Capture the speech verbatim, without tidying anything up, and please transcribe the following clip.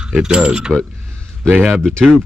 It does, but they have the tube.